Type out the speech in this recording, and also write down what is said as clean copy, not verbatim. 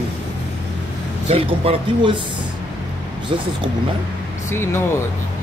O sea, el comparativo es, pues es descomunal. Sí, no.